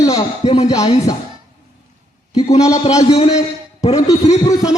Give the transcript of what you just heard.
ते म्हणजे अहिंसा, की कुणाला त्रास देऊ नये. परंतु स्त्री पुरुष.